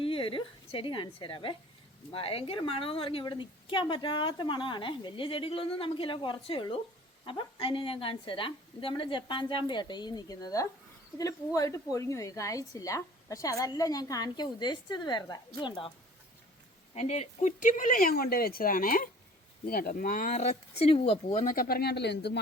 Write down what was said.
ഈ ഒരു ചെടി കാണിച്ചു തരാവേ. ഭയങ്കര മണമെന്ന് പറഞ്ഞാൽ ഇവിടെ നിൽക്കാൻ പറ്റാത്ത മണമാണ്. വലിയ ചെടികളൊന്നും നമുക്കില്ല, കുറച്ചേ ഉള്ളൂ. അപ്പം അതിനെ ഞാൻ കാണിച്ചു തരാം. ഇത് നമ്മുടെ ജപ്പാൻ ചാമ്പയാട്ടോ ഈ നിൽക്കുന്നത്. ഇതിൽ പൂവായിട്ട് പൊഴിഞ്ഞു പോയി, കായ്ച്ചില്ല. പക്ഷെ അതല്ല ഞാൻ കാണിക്കാൻ ഉദ്ദേശിച്ചത്, വേറെ. ഇത് കണ്ടോ, എന്റെ കുറ്റിമുല്ല ഞാൻ കൊണ്ട് വെച്ചതാണേ. ഇത് കണ്ടോ, നിറച്ചിന് പൂവാ. പൂവെന്നൊക്കെ പറഞ്ഞാണ്ടല്ലോ എന്ത്.